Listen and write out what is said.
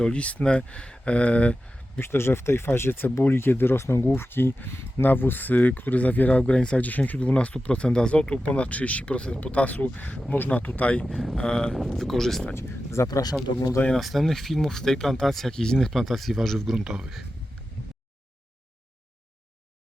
Listne. Myślę, że w tej fazie cebuli, kiedy rosną główki, nawóz, który zawiera w granicach 10-12% azotu, ponad 30% potasu, można tutaj wykorzystać. Zapraszam do oglądania następnych filmów z tej plantacji, jak i z innych plantacji warzyw gruntowych.